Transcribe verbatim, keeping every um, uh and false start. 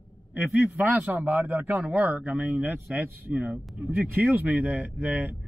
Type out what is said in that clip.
If you find somebody that'll come to work, I mean, that's, that's, you know, it just kills me that, that.